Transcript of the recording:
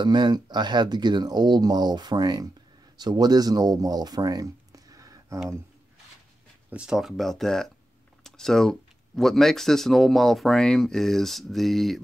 It meant I had to get an old model frame. So what is an old model frame? Let's talk about that. So what makes this an old model frame is the